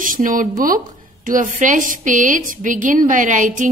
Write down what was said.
Notebook to a fresh page. Begin by writing.